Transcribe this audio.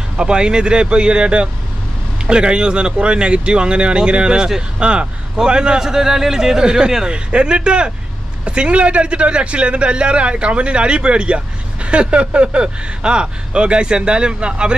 അപ്പോൾ അതിനെതിരെ ഇപ്പോൾ ഈയിടെയായിട്ട് അല്ല കഴിഞ്ഞ ദിവസം തന്നെ കുറേ നെഗറ്റീവ് അങ്ങനെയാണ് ഇങ്ങനെയാണ്. ആ തൊഴിലാളികൾ ചെയ്ത പരിപാടിയാണ്. എന്നിട്ട് സിംഗിളായിട്ട് അടിച്ചിട്ട് ഒരു രക്ഷയില്ല. എന്നിട്ട് എല്ലാവരും കമന്റിന്റെ അടിയിൽ പോയി അടിക്കുക. ആ ഓ ഗൈസ്, എന്തായാലും അവർ.